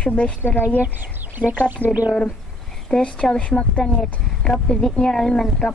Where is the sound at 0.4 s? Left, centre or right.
Left.